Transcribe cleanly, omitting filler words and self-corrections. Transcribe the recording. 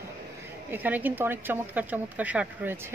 এখানে কিন্তু অনেক চমৎকার চমৎকার শার্ট রয়েছে।